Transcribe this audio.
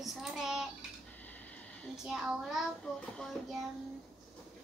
Sore. Insya Allah pukul jam.